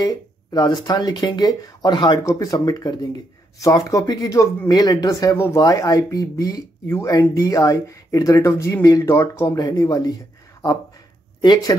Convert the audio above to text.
राजस्थान लिखेंगे और hard copy submit कर देंगे। सॉफ्ट कॉपी की जो मेल एड्रेस है वो yipbundi@gmail.com रहने वाली है। आप 1/6/2025